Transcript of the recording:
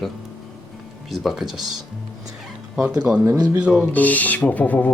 Biz bakacağız. Artık anneniz biz olduk. Şş, bak bak bak.